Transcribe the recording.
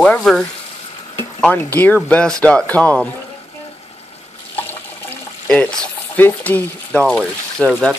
However, on gearbest.com, it's $50, so that's